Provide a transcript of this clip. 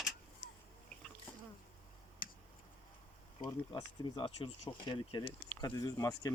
Formik asitimizi açıyoruz. Çok tehlikeli. Dikkat ediyoruz. Maske.